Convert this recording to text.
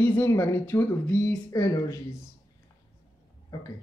Magnitude of these energies. Okay.